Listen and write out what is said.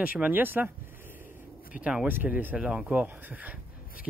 Chez ma nièce là. Putain, où est-ce qu'elle est celle-là encore? Parce